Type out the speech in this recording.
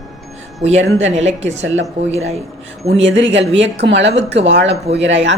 உயர்ந்த நிலைக்கு செல்லப் போகிறாய். உன் எதிரிகள் வியக்கும் அளவுக்கு வாழப் போகிறாய்.